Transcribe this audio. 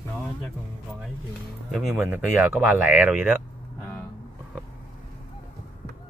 Nó chắc con ấy kêu. Giống như mình bây giờ có ba lẹ rồi vậy đó. À.